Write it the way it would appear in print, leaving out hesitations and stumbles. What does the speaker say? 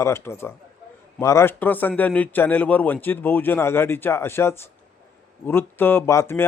महाराष्ट्राचा. महाराष्ट्र संध्या न्यूज चॅनेलवर वंचित बहुजन आघाडीच्या अशाच वृत्त बातम्या.